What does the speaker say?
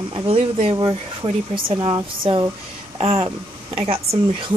I believe they were 40% off, so I got some